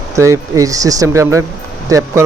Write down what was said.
তো এই সিস্টেমটি আমরা ট্যাপ করার।